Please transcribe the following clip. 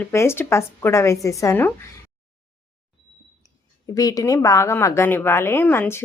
Paste, పసుపు కూడా వేసేసాను. వీటిని బాగా మగ్గనివ్వాలి. మంచిగా.